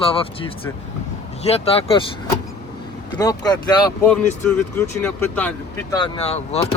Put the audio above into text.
В автівці. Є також кнопка для повністю відключення питання в